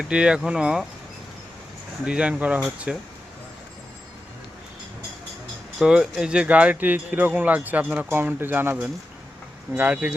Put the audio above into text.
এটি এখনও ডিজাইন করা হচ্ছে। তো এই যে গাড়িটি কীরকম লাগছে আপনারা কমেন্টে জানাবেন। গাড়িটি।